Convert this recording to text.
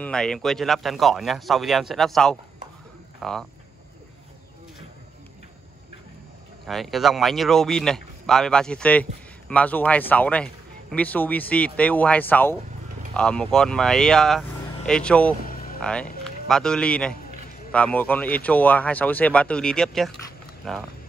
Này em quên chưa lắp chắn cỏ nhá, sau video em sẽ lắp sau. Đó. Đấy, cái dòng máy như Robin này 33cc, Mazu 26 này, Mitsubishi TU26, một con máy Echo đấy, 34 ly này, và một con Echo 26c 34 ly tiếp chứ. Đó.